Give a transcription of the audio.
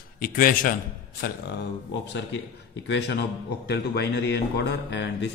Equation, sorry, of circuit equation of octal to binary encoder, and this.